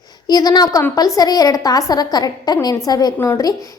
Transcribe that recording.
ಇದು ನಾವು ಕಂಪಲ್ಸರಿ 2 ತಾಸರ ಕರೆಕ್ಟಾಗಿ ನೆನೆಸಬೇಕು ನೋಡ್ರಿ.